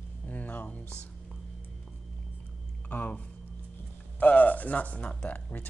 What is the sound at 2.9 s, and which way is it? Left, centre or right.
Speech, left.